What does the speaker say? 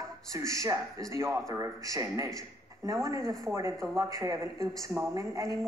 Sue Sheff is the author of Shame Nation. No one is afforded the luxury of an oops moment anymore.